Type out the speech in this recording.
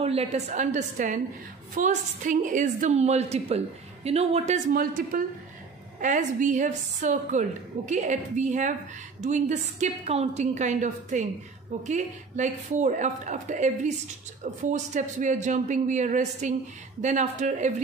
Let us understand. First thing is the multiple. You know what is multiple? As we have circled, okay, at we have doing the skip counting kind of thing, okay, like four, after every four steps we are jumping, we are resting, then after every